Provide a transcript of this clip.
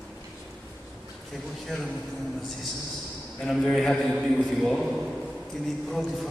Και εγώ χαίρομαι που είμαι μαζί σας. And I'm very happy to be with you all. Είναι η πρώτη φορά.